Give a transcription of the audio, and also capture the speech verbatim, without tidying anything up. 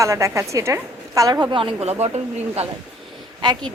Colour দেখাচ্ছি, এটার colour হবে অনেকগুলো, bottle green colour একই।